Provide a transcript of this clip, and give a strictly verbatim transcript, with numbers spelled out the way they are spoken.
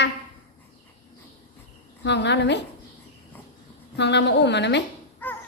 ห้องเราหน่อยไหม ห้องเรามาอุ้มมาหน่อยไหม